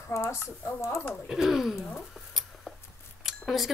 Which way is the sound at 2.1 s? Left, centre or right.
Centre.